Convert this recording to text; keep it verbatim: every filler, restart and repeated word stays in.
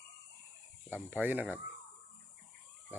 ลำไผ่นะครับ